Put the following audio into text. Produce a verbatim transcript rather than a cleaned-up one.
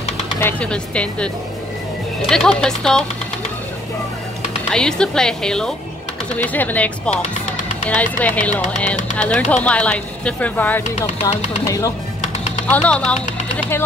Back to her standard. Is it called pistol? I used to play Halo because we used to have an Xbox, and I used to play Halo, and I learned all my like different varieties of guns from Halo. Oh no, um, is it Halo?